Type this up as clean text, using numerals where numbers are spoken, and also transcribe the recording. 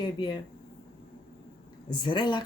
Siebie, zrelaksować.